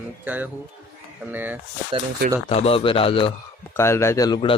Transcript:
મૂકી આવ્યો હું અને અત્યારે હું સીધો ધાબા પર. આજે કાલ રાતે લુગડા.